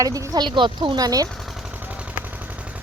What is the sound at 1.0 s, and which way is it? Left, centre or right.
Speech, right.